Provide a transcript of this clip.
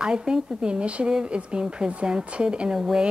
I think that the initiative is being presented in a way